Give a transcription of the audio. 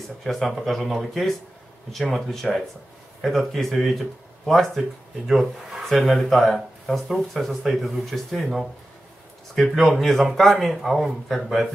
Сейчас я вам покажу новый кейс и чем отличается. Этот кейс, вы видите, пластик, идет цельнолитая конструкция, состоит из двух частей, но скреплен не замками, а он как бы.